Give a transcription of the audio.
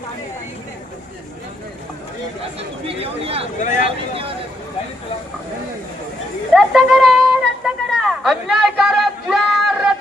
रद्द करा, रद्द करा. अन्यायकारक GR.